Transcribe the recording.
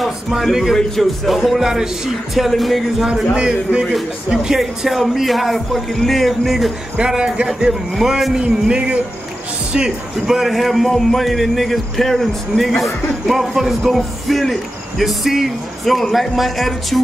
My nigga. Liberate yourself. A whole lot of sheep telling niggas how to live, nigga. You can't tell me how to fucking live, nigga. Now that I got that money, nigga. Shit, we better have more money than niggas' parents, nigga. Motherfuckers gon' feel it. You see, you don't like my attitude.